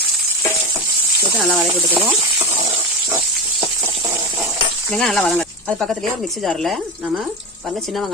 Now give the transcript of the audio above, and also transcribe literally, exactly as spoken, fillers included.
சேர்த்து நல்லா வதக்கி விட்டுக்குவோம். வெங்காயம் நல்லா வதங்க. அது பக்கத்துலேயே ஒரு மிக்ஸி ஜாரில் நம்ம பாருங்க, சின்ன வெங்காயம்.